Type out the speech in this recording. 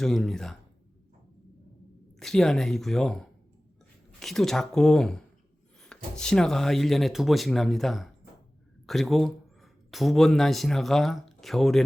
종입니다. 트리아네이고요. 키도 작고 신화가 1년에 두 번씩 납니다. 그리고 두 번 난 신화가 겨울에.